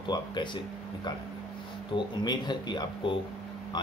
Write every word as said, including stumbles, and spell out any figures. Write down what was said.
तो आप कैसे निकालेंगे। तो उम्मीद है कि आपको।